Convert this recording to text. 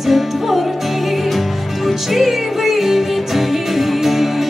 Дворник, тучи вымети.